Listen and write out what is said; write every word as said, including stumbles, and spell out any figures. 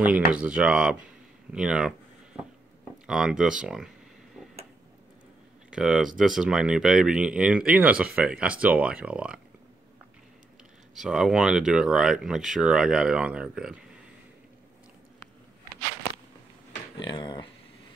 Clean as the job, you know, on this one. Because this is my new baby, and even though it's a fake, I still like it a lot. So I wanted to do it right and make sure I got it on there good. Yeah.